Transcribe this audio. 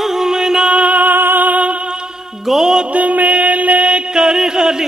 आमना गोद में लेकर।